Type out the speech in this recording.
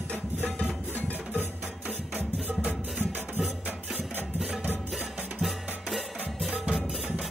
(no speech)